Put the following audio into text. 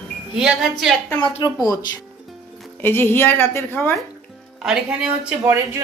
হিয়া খাচ্ছে একটা মাত্র পোচ। এই যে হিয়ার রাতের খাবার। আর এখানে হচ্ছে বরের জন্য।